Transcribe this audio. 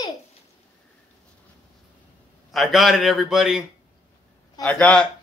I got it, everybody. I got